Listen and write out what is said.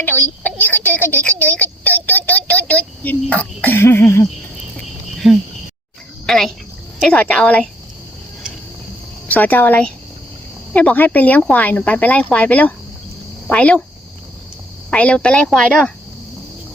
อะไรไอ้สอจะเอาอะไร สอจะเอาอะไร แม่บอกให้ไปเลี้ยงควายหนูไปไปไล่ควายไปเร็ว ไปเร็ว ไปเร็วไปไล่ควายเด้อ